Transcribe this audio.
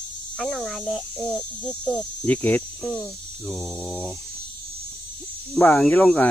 Ano nga de, jikit. Jikit? Oh. Ba, ngilong ka.